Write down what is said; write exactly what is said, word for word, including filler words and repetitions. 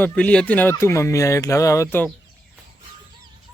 પેલી હતી ને, હવે તું મમ્મી આવી એટલે હવે હવે તો.